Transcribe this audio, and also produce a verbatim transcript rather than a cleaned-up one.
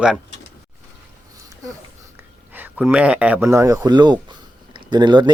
กัน คุณแม่แอบมานอนกับคุณลูก อยู่ในรถนี่